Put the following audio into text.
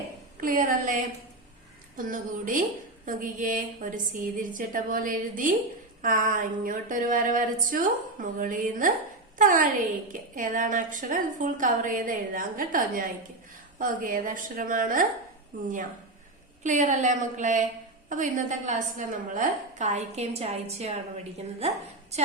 Clear അല്ലേ? ഒന്നുകൂടി നോക്കിക്കേ. ഒരു സി തിരിച്ചിട്ട പോലെ എഴുതി. ഇങ്ങോട്ടൊരു വര വരച്ചു, മുകളിൽ നിന്ന് താഴേക്ക്. ഏതാണ് അക്ഷരം? ഫുൾ കവർ ചെയ്ത് എഴുതാം കേട്ടോ ഞായ്ക്ക്. ഓക്കെ, ഏതക്ഷരമാണ്? ഞ. ക്ലിയർ അല്ലേ മക്കളെ? അപ്പൊ ഇന്നത്തെ ക്ലാസ്സിൽ നമ്മള് കായ്ക്കയും ചായ്ച്ചയാണ് പഠിക്കുന്നത്.